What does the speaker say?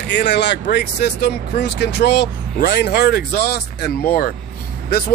Anti-lock brake system, cruise control, Rinehart exhaust, and more. This